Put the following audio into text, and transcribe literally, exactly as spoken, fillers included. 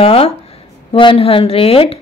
One hundred.